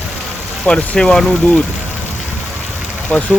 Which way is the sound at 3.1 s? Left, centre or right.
Left.